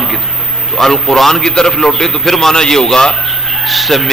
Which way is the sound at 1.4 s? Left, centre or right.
Left.